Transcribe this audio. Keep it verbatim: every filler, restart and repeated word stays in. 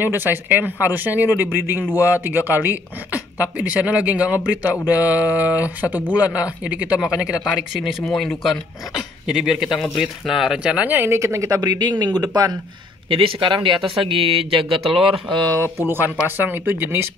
Udah size M, harusnya ini udah di breeding dua tiga kali, tapi di sana lagi nggak ngebreed ah, udah satu bulan ah. Jadi kita makanya kita tarik sini semua indukan. Jadi biar kita ngebreed. Nah, rencananya ini kita kita breeding minggu depan. Jadi sekarang di atas lagi jaga telur eh, puluhan pasang itu jenis.